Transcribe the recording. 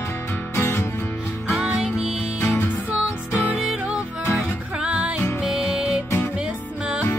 I mean, the song started over, your crying made me miss my